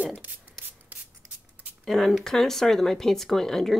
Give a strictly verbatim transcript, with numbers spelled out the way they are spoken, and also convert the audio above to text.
And I'm kind of sorry that my paint's going under.